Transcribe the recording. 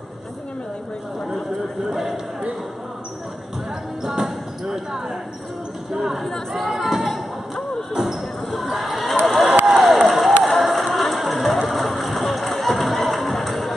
I think I'm gonna leave right before. Good. Good.